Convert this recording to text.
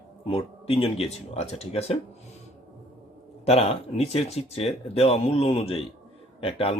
মোট তিনজন গিয়েছিল। আচ্ছা, ঠিক আছে। তারা নিচের চিত্রে দেওয়া মূল্য অনুযায়ী একটা।